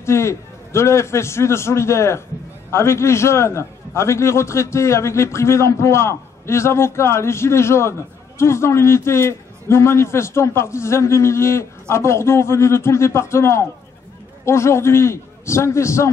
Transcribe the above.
De la FSU de Solidaires, avec les jeunes, avec les retraités, avec les privés d'emploi, les avocats, les gilets jaunes, tous dans l'unité, nous manifestons par dizaines de milliers à Bordeaux, venus de tout le département. Aujourd'hui, 5 décembre.